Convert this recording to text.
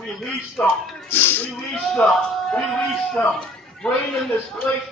Release them. Release them. Release them. Reign in this place.